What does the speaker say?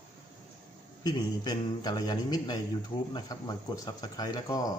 พี่หมีเป็นกัลยาณมิตรใน YouTube นะครับ มากด Subscribe แล้วก็